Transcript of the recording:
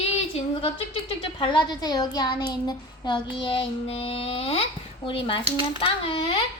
진수가 쭉쭉쭉쭉 발라주세요. 여기 안에 있는, 여기에 있는 우리 맛있는 빵을.